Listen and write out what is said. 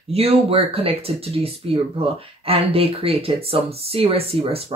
You were connected to these people and they created some serious, serious